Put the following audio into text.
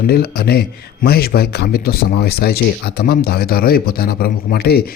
ટંડેલ અને મહેશભાઈ ગામિતનો સમાવેશ થાય છે. આ તમામ દાવેદારોએ પોતાના પ્રમુખ માટે